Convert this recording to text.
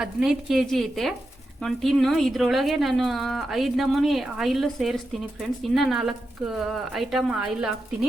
15 KG ಐತೆ ಒಂದು tin. ಇದ್ರೊಳಗೆ ನಾನು 5 ನಮೂನಿ ಆಯಿಲ್ ಸೇರಿಸ್ತೀನಿ ಫ್ರೆಂಡ್ಸ್. ಇನ್ನು 4 ಐಟಮ್ ಆಯಿಲ್ ಹಾಕ್ತೀನಿ.